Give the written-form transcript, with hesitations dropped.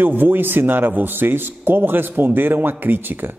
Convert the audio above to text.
Eu vou ensinar a vocês como responder a uma crítica.